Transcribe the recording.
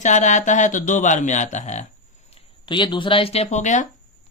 4 आता है तो 2 बार में आता है। तो ये दूसरा स्टेप हो गया।